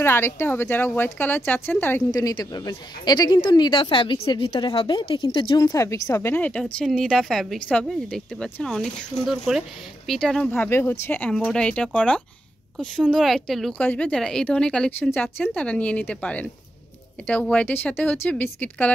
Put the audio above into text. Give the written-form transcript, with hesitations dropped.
আরেকটা হবে, যারা হোয়াইট কালার চাচ্ছেন তারা কিন্তু নিতে পারবেন। এটা কিন্তু নিদা ফ্যাব্রিক্সের ভিতরে হবে, এটা কিন্তু জুম ফ্যাব্রিক্স হবে না, এটা হচ্ছে নিদা ফ্যাব্রিক্স হবে। দেখতে পাচ্ছেন অনেক সুন্দর করে পিটানো ভাবে হচ্ছে এমব্রয়ডারিটা করা, খুব সুন্দর একটা লুক আসবে। যারা এই ধরনের কালেকশন চাচ্ছেন তারা নিয়ে নিতে পারেন। এটা হোয়াইটের সাথে হচ্ছে বিস্কিট কালার।